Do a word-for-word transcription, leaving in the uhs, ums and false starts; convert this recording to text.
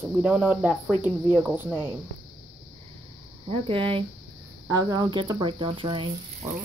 We don't know that freaking vehicle's name. Okay. I'll go get the breakdown train. Or